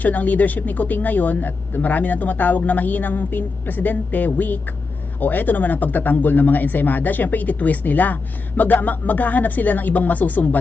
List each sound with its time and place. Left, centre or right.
0.0 s speech: left